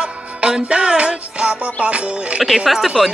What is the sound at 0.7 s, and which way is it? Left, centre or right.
Music, right.